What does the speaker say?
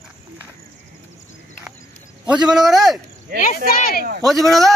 फौजी बनोगे रे? Yes sir. फौजी बनोगे?